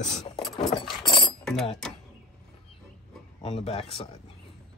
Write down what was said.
This nut on the back side.